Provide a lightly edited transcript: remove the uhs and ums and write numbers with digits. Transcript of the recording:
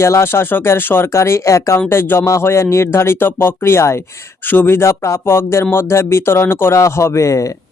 জেলা শাসকের সরকারি অ্যাকাউন্টে জমা হয়ে নির্ধারিত প্রক্রিয়ায় সুবিধা প্রাপকদের মধ্যে বিতরণ করা হবে।